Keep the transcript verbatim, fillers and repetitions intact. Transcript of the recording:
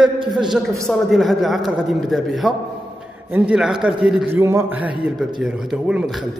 كيفاش جات الفصاله ديال هذا العقار غادي نبدا بها. عندي العقار ديالي اليوم، ها هي الباب ديالو، هذا هو المدخل.